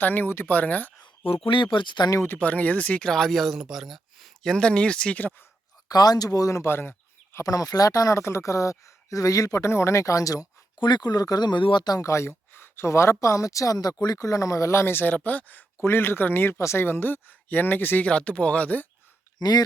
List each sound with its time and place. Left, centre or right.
0.0 s speech: left
1.5 s speech: left
2.2 s speech: left
3.1 s speech: centre
4.4 s speech: centre
5.9 s speech: left
7.3 s speech: left
10.8 s speech: left
11.9 s speech: left
14.2 s speech: left
18.1 s speech: centre
19.4 s speech: left